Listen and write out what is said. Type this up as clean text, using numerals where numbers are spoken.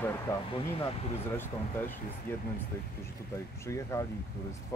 Roberta Bonina, który zresztą też jest jednym z tych, którzy tutaj przyjechali, który stworzył.